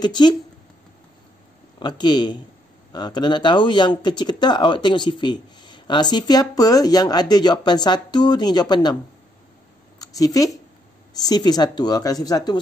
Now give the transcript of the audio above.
Kecil? Okey. Kalau nak tahu yang kecil ke tak, awak tengok sifir. Sifir apa yang ada jawapan 1 dengan jawapan 6? Sifir? Sifir 1. Kalau sifir 1.